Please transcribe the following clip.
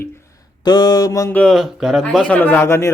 तर मग घरात बसायला जागा नाही.